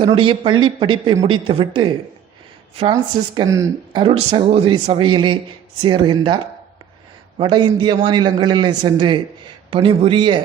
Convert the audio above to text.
தன்னுடைய பள்ளி படிப்பை முடித்துவிட்டு பிரான்சிஸ்கன் அருட் சகோதரி சபையிலே சேர்கின்றார். வட இந்திய மாநிலங்களிலே சென்று பணிபுரிய